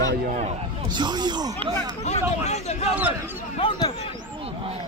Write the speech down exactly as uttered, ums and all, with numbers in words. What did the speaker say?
Yo, yo.